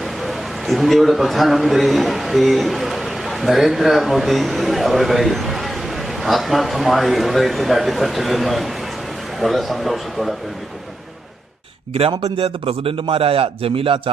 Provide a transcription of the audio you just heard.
ഇന്ത്യയുടെ പ്രധാനമന്ത്രി ശ്രീ നരേന്ദ്രമോദി അവർകളെയും ആത്മാർത്ഥമായി ഹൃദയത്തിന്റെ അടിത്തട്ടിൽ നിന്ന് വളരെ സന്തോഷത്തോടെ അഭിനന്ദിക്കുന്നു. ഗ്രാമപഞ്ചായത്ത് പ്രസിഡന്റുമാരായ ജമീല.